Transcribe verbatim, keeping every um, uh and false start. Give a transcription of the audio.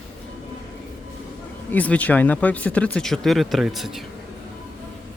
І звичайна Пепсі тридцять чотири тридцять.